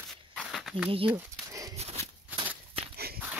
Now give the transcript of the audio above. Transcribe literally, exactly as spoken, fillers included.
Yeah, you.